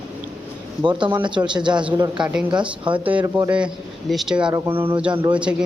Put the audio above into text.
বর্তমানে চলছে জাহাজগুলোর কাটিং কাজ। হয়তো এরপরে লিস্টে আরও কোনো নৌযান রয়েছে কি।